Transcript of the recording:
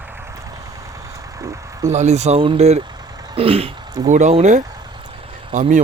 লালি সাউন্ডের গোডাউনে আমি।